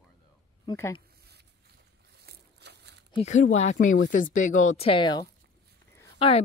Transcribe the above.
Okay. He could whack me with his big old tail. All right.